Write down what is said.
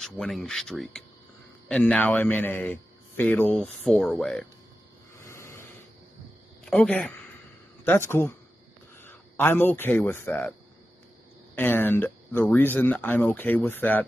Winning streak. And now I'm in a fatal four-way. Okay, that's cool. I'm okay with that. And the reason I'm okay with that